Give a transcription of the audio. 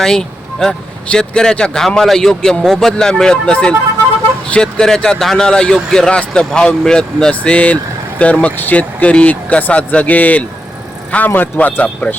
नाही, शेतकऱ्याच्या घामाला योग्य मोबदला मिळत नसेल, शेतकऱ्याच्या धानाला योग्य रास्त भाव मिळत नसेल, तर मग शेतकरी कसा जगेल, हा महत्त्वाचा प्रश्न.